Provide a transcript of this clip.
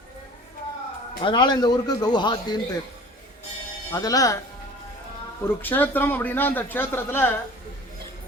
அதனால் இந்த ஊருக்கு கவுஹாத்தின்னு பேர். அதில் ஒரு க்ஷேத்திரம் அப்படின்னா அந்த க்ஷேத்திரத்தில்